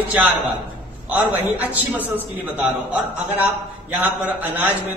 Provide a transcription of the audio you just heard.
4 बार। और वहीं अच्छी मसल्स के लिए बता रहा हूं। और अगर आप यहाँ पर अनाज में